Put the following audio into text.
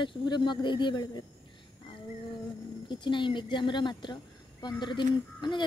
Text ବୁକ୍ରେ mock ଦେଇଦିଏ ବେଳେବେଳେ। ଆଉ କିଛି ନାହିଁ, ଏକ୍ଜାମ୍ର ମାତ୍ର 15 ଦିନ ମାନେ।